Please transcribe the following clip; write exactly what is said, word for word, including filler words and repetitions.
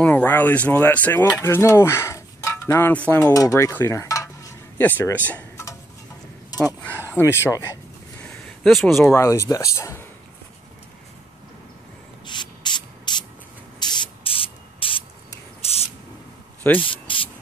O'Reilly's and all that say, well, there's no non-flammable brake cleaner. Yes, there is. Well, let me show you. This one's O'Reilly's best. See?